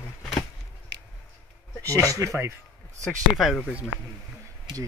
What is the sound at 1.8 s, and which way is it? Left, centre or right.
Speech, right.